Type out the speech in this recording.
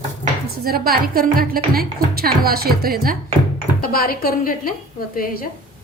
असं जरा बारीक करून घातलं की नाही, खूप छान वास येतो ह्याचा. आता बारीक करून घेतले, वतूया ह्याच्यात.